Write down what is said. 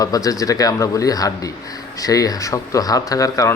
বা যেটাকে আমরা বলি হাড্ডি, সেই শক্ত হাড় থাকার কারণে।